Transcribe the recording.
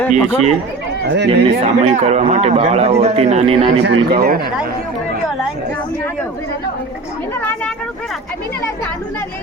આપીએ છીએ, જેમને સામય કરવા માટે બાળાઓ હતી, નાની નાની ભૂલકાઓ.